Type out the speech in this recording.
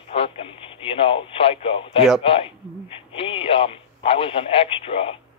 Perkins, you know, Psycho, that guy. I was an extra.